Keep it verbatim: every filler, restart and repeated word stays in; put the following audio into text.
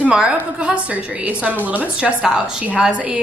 Tomorrow Coco has surgery, so I'm a little bit stressed out. She has a